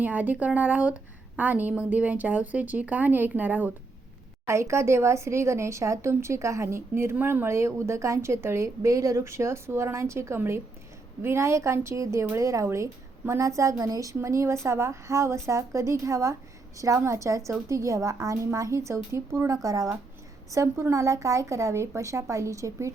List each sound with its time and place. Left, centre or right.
0.0 s speech: right
4.4 s speech: right
13.6 s a woman's voice: right
14.2 s a woman's voice: right
19.6 s a woman's voice: right
20.5 s a woman's voice: right